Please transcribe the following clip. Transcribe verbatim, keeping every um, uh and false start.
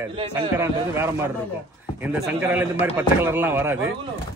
சங்கரான்றது வேற மாதிரி இருக்கும். இந்த சங்கரால இந்த மாதிரி பச்சை கலர்லாம் வராது.